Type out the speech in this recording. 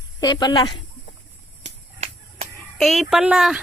Eh pala. Eh pala.